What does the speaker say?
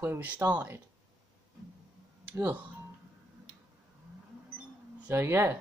Where we started. Ugh. So yeah.